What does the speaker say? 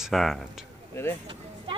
Sad.